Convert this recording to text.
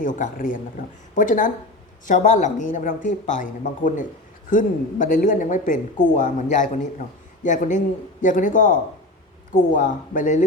มีโอกาสเรียนนะพี่น้องเพราะฉะนั้นชาวบ้านเหล่านี้นะพี่น้องที่ไปเนี่ยบางคนเนี่ยขึ้นบันไดเลื่อนยังไม่เป็นกลัวเหมือนยายคนนี้พี่น้องยายคนนี้ก็ กลัวบันไดเลื่อน